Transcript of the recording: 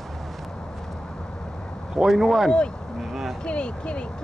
Hoi nuan. Kiri, kiri.